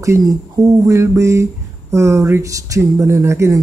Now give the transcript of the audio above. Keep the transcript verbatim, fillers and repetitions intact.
Who will be uh, reaching បាទណាគេនឹង។